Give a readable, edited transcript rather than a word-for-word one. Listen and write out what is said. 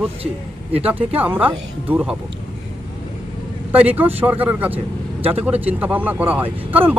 হচ্ছি, এটা থেকে আমরা দূর হব। তাই রিকোয়েস্ট সরকারের কাছে, যাতে করে চিন্তা ভাবনা করা হয়, কারণ।